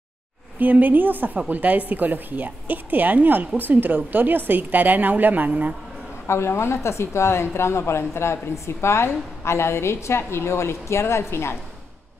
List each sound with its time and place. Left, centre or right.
0.6 s a woman's voice: right
6.2 s a woman's voice: left